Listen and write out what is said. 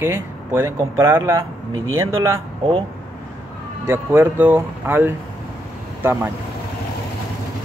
Que pueden comprarla midiéndola o de acuerdo al tamaño.